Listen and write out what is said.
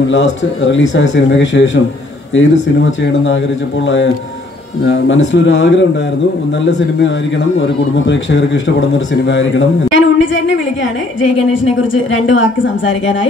Last റിലീസായ സിനിമയ്ക്ക് ശേഷം ഏത് സിനിമ ചെയ്യണമെന്ന് ആഗ്രഹിച്ചപ്പോൾ മനസ്സിലൊരു ആഗ്രഹം ഉണ്ടായിരുന്നു, നല്ല സിനിമ ആയിരിക്കണം, ഒരു കുടുംബ പ്രേക്ഷകർക്ക് ഇഷ്ടപ്പെടുന്ന ഒരു സിനിമ ആയിരിക്കണം. ഞാൻ ഉണ്ണിച്ചേട്ടനെ വിളിക്കുകയാണ് ജയ് ഗണേഷിനെ കുറിച്ച് രണ്ട് വാക്ക് സംസാരിക്കാനായി.